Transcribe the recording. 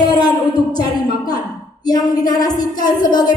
Untuk cari makan yang dinarasikan sebagai.